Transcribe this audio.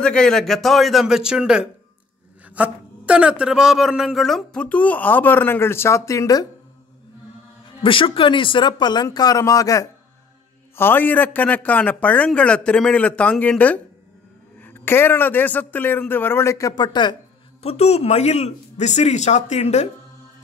கையில கதாயுதம் வச்சுண்டு அத்தனை திருவாபரணங்களும் புது ஆபரணங்கள் சாத்திண்டு விஷுக்கனி சிறப்பு அலங்காரமாக ஆயிரக்கணக்கான பழங்களை திருமேனில தாங்கிண்டு கேரள தேசத்திலிருந்து வரவழைக்கப்பட்ட புது மயில் விசிறி சாத்திண்டு.